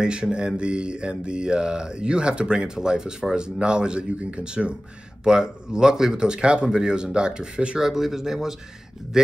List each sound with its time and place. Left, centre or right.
0.0 s mantra: centre
7.8 s mantra: centre